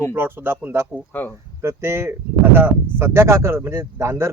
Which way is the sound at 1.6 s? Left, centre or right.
Right.